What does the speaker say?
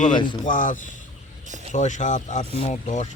3, 5, 6, 7, 8, 9, 10।